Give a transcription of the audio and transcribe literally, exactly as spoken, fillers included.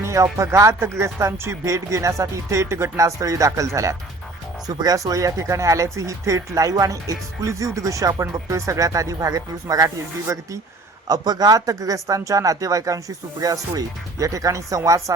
अपघातग्रस्तांची भेट घेण्यासाठी थेट घटनास्थळी दाखल झाल्यात. सुप्रिया सुळे या ठिकाणी आल्याचे ही थेट लाईव्ह आणि एक्सक्लुझिव्ह दृश्य आपण बघतोय. सगळ्यात आधी भारत न्यूज मराठी एच वरती अपघातग्रस्तांच्या नातेवाईकांशी सुप्रिया सुळे या ठिकाणी संवाद.